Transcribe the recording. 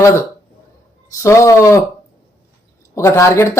So ఒక target.